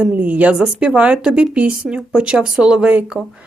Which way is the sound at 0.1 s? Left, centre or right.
Right.